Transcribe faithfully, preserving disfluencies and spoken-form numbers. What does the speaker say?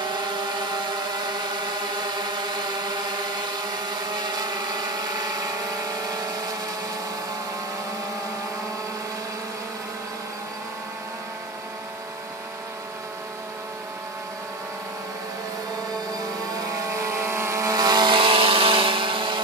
(no speech)